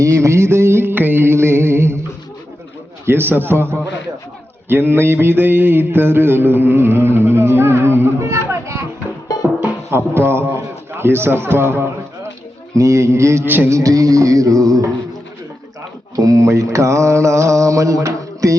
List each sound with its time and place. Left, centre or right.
0.0 s music: right
3.1 s mantra: right
9.9 s mantra: right
12.7 s mantra: right
13.4 s music: right
13.7 s music: right
16.1 s mantra: right